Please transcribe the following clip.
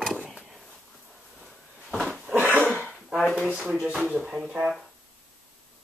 I basically just use a pen cap.